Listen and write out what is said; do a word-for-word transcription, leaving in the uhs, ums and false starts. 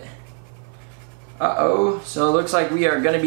Uh-oh, so it looks like we are gonna be